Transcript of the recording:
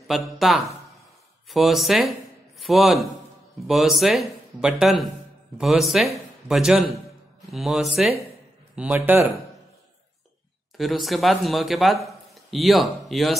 पत्ता, फ से फल, ब से बटन, भ से भजन, म से मटर। फिर उसके बाद म के बाद य।